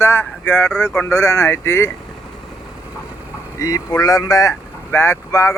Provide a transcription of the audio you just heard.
Girder കൊണ്ടുവരാനായിട്ട് ഈ പുള്ളറിന്റെ back ഭാഗം.